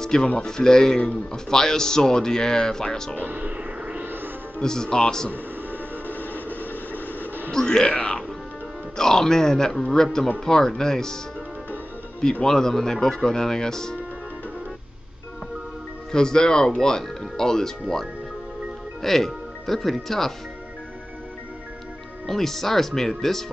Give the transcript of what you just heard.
Let's give him a flame, a fire sword, yeah, fire sword. This is awesome. Yeah! Oh man, that ripped them apart. Nice. Beat one of them and they both go down, I guess. Because they are one, and all is one. Hey, they're pretty tough. Only Cyrus made it this far.